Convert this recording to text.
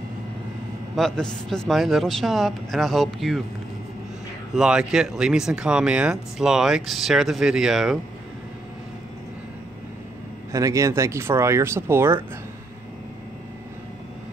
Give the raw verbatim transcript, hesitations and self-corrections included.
But this is my little shop, and I hope you like it. Leave me some comments, likes, share the video. And again, thank you for all your support.